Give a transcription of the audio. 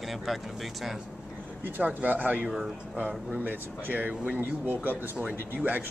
An impact in the Big Ten. You talked about how you were roommates with Jerry. When you woke up this morning, did you actually